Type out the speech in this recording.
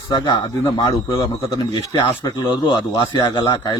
ಅದರಿಂದ ಮಾಡಿ ಉಪಯೋಗ ಮಾಡ್ಕೋತಾರೆ. ನಿಮ್ಗೆ ಎಷ್ಟೇ ಹಾಸ್ಪಿಟಲ್ ಹೋದ್ರು ಅದು ವಾಸಿ ಆಗಲ್ಲ, ಕಾಯಿಲೆ.